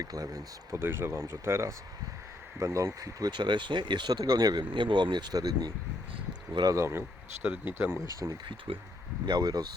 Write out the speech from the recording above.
Więc podejrzewam, że teraz będą kwitły czereśnie. Jeszcze tego nie wiem, nie było mnie 4 dni w Radomiu. 4 dni temu jeszcze nie kwitły. Miały